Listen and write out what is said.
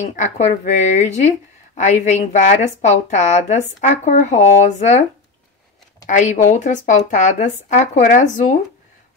A cor verde, aí vem várias pautadas, a cor rosa, aí outras pautadas, a cor azul.